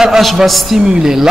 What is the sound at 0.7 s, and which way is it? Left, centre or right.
Speech, centre.